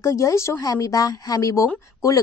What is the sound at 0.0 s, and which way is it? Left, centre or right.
A woman's voice, left.